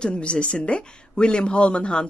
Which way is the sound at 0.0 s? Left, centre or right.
Left.